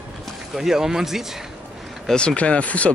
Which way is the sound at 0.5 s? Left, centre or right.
Centre.